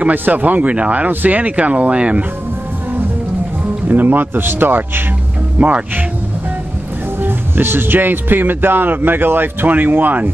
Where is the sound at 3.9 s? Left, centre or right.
Right.